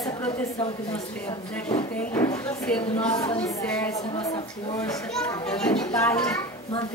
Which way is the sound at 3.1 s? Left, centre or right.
Left.